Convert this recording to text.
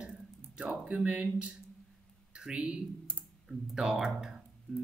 Document 3 dot.